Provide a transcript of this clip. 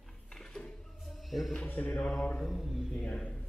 ይኸው ጥቁር ሰሌዳውን አወርደው።